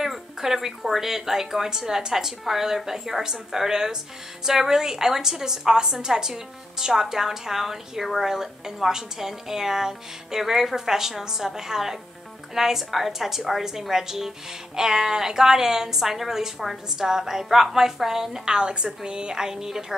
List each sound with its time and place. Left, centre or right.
0.0 s a sound: centre
0.8 s a woman's voice: centre
18.5 s a woman's voice: right
19.3 s a woman's voice: centre